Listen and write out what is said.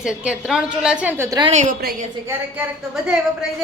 કે ત્રણ ચૂલા છે ને તો ત્રણેય વપરાઈ ગયા છે. ક્યારેક ક્યારેક તો બધાય વપરાઈ જાય.